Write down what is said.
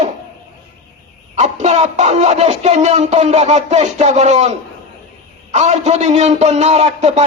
আপনারা বাংলাদেশকে নিয়ন্ত্রণ রাখার চেষ্টা করুন। আর যদি নিয়ন্ত্রণ না রাখতে পারেন।